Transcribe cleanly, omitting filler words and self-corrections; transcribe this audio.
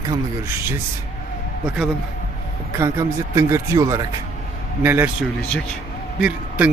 Kankamla görüşeceğiz. Bakalım kankam bize tıngırtı olarak neler söyleyecek. Bir.